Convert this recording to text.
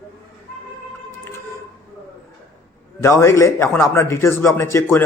দেওয়া হয়ে গেলে এখন আপনার ডিটেলসগুলো আপনি চেক করে।